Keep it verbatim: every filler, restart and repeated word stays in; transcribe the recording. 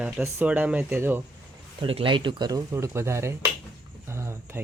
રસોડામાં તે જો થોડીક લાઇટું કરું, થોડુંક વધારે. હા, થાય.